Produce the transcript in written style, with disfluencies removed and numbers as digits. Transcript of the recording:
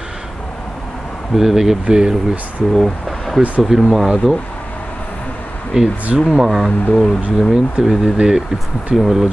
Vedete che è vero questo filmato, e zoomando logicamente vedete il puntino che l'ho